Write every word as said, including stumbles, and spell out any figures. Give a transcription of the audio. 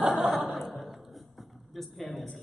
This panel is